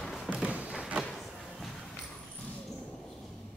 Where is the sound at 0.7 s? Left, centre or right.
Centre.